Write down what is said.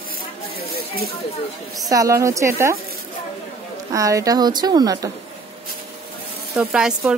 সালোয়ার হচ্ছে এটা, আর এটা হচ্ছে ওড়নাটা। তো প্রাইস পড়বে।